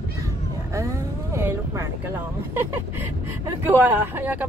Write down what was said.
เอ้ยลูกหมานี่ก็ร้อง กลัวเหรออยาก